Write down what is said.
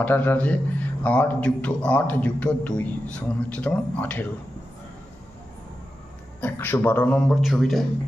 8 8 আছে, 8 যুক্ত 8 যুক্ত 2 সমান হচ্ছে তোমার 18। 112 নম্বর ছবিটা।